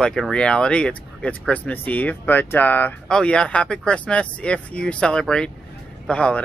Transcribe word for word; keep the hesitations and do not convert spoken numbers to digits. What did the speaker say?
Like in reality, it's, it's Christmas Eve, but, uh, oh yeah, happy Christmas if you celebrate the holiday.